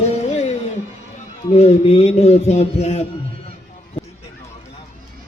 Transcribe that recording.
ลูกนี้ no problem.